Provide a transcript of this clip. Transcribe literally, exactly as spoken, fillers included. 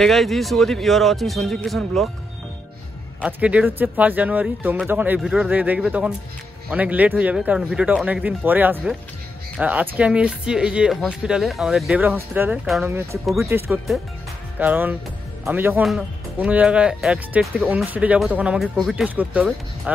Hey guys, this is Subhadip, you are watching Sanju Creation Vlog. আজকে date হচ্ছে first January. তোমরা যখন এই ভিডিওটা দেখবে তখন অনেক লেট হয়ে যাবে, কারণ ভিডিওটা অনেক দিন পরে আসবে। আজকে আমি এসেছি এই যে হসপিটালে, আমাদের ডেবরা হসপিটালে, কারণ আমি হচ্ছে কোভিড টেস্ট করতে। কারণ আমি যখন কোনো জায়গায় এক স্টেট থেকে অন্য স্টেটে যাবো তখন আমাকে কোভিড টেস্ট করতে হবে। আর